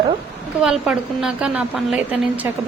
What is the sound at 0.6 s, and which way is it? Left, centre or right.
A woman's voice, centre.